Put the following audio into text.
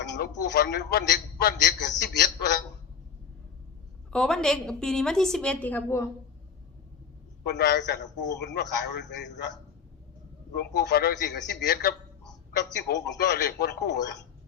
หลวงปู่ฝันวันเด็ก วันเด็กก็ 11 ว่าซั่น โอ้ วันเด็กปีนี้วันที่ 11 ติค่ะปู่ เพิ่นว่าจั่งซั่นล่ะ ปู่เพิ่นมาขายเพิ่นไปว่า หลวงปู่ฝันว่าจั่งซี้ก็ 11 กับ 16 มันก็เลขวันครูเว้ย